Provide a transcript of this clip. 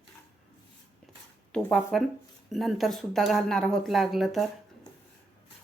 तूप आपण नंतरसुद्धा घालणार आहोत लागलं तर.